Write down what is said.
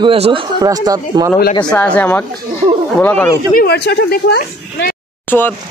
গৈ আছো ৰাস্তাত, মানুহবিলাকে চাই আছে আমাক। ব'লক আৰু। তুমি ৱৰ্ডছৱৰ্থক দেখুওৱা। ৱৰ্ডছৱৰ্থ।